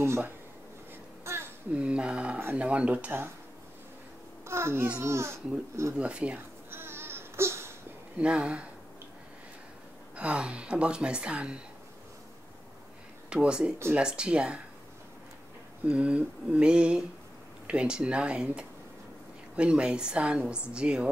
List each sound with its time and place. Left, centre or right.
1.2 s babbling: right
1.8 s speech: centre
4.5 s a child's voice: right
5.9 s speech: centre
6.7 s a sound: right
8.2 s speech: centre
10.1 s speech: centre
13.3 s speech: centre
15.8 s speech: centre